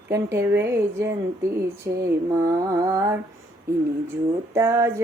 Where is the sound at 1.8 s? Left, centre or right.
Right.